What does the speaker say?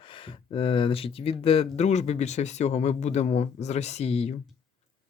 Значить, від дружби більше всього ми будемо з Росією.